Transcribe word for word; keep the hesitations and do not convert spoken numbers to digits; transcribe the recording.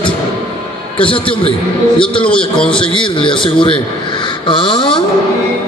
Cállate, hombre, yo te lo voy a conseguir, le aseguré. Ah.